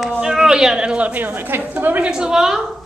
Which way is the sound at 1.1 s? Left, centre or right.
Right.